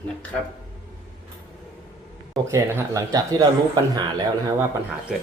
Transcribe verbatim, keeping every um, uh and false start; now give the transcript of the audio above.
นะครับ โอเคนะฮะหลังจากที่เรารู้ปัญหาแล้วนะฮะว่าปัญหาเกิด